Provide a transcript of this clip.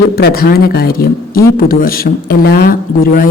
പ്രധാന കാര്യം, ഈ പുതുവർഷം എല്ലാ ഗുരുവായൂർ.